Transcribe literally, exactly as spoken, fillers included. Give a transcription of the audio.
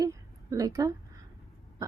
like a.